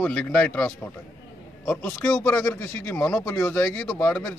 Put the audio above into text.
वो lignite transport है और उसके ऊपर अगर किसी की मोनोपोली हो जाएगी तो बाड़मेर।